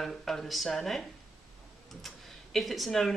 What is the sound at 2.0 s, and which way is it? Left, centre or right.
Speech, centre.